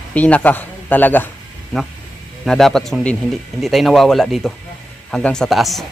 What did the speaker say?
Pinaka talaga, no? Na dapat sundin. Hindi tayo nawawala dito hanggang sa taas.